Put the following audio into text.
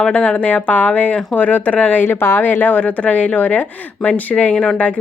അവിടെ നടന്ന ആ പാവ, ഓരോരുത്തരുടെ കയ്യിൽ പാവയല്ല, ഓരോരുത്തരുടെ കയ്യിൽ ഓരോ മനുഷ്യരെ ഇങ്ങനെ ഉണ്ടാക്കി.